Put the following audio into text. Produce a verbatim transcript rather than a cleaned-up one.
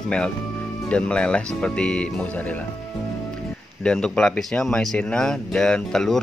Melt dan meleleh seperti mozzarella. Dan untuk pelapisnya maizena dan telur.